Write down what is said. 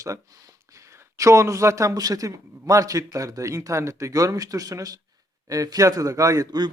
Çoğunuz zaten bu seti marketlerde, internette görmüştürsünüz. Fiyatı da gayet uygun.